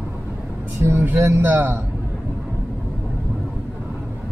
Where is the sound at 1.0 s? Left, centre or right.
Right.